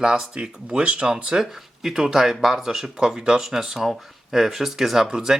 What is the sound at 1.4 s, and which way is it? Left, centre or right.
Speech, centre.